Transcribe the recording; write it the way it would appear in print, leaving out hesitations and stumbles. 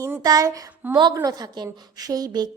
চিন্তায় মগ্ন থাকেন, সেই ব্যক্তি।